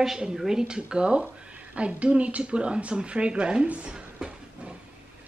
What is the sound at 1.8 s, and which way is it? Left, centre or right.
A woman's voice, right.